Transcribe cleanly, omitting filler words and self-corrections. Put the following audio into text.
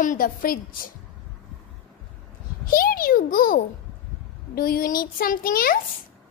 The fridge. Here you go. Do you need something else?